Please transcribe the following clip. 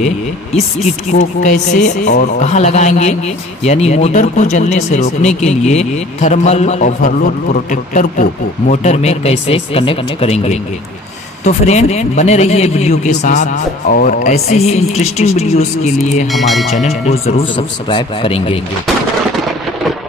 इस किट को कैसे और कहां लगाएंगे, यानी मोटर को जलने से रोकने के लिए thermal overload protector को मोटर में कैसे कनेक्ट करेंगे। तो फ्रेंड बने रहिए वीडियो के साथ और ऐसे ही इंटरेस्टिंग वीडियोस के लिए हमारे चैनल को ज़रूर सब्सक्राइब करेंगे।